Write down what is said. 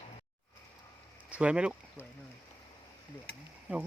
สวยไหมลูก สวยเลย เหลือง โอ้